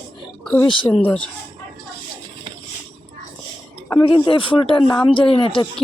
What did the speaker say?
খুবই সুন্দর। আমি কিন্তু এই ফুলটার নাম জানি না, এটা কি।